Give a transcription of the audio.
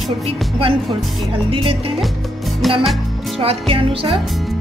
छोटी 1/4 की हल्दी लेते हैं, नमक स्वाद के अनुसार।